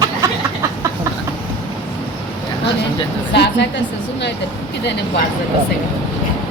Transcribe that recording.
যা যাইতাছে জুনাইদের কি জানে বাজ যাইতাছে।